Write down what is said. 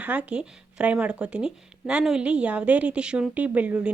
ಹಾಕಿ fry ಮಾಡ್ಕೋತೀನಿ. ನಾನು ಇಲ್ಲಿ ಯಾವುದೇ ರೀತಿ ಶುಂಠಿ ಬೆಳ್ಳುಳ್ಳಿ.